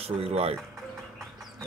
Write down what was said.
Like.